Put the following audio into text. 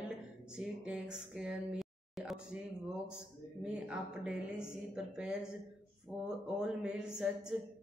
She takes care me out. She wakes me up daily. She prepares for all meals such.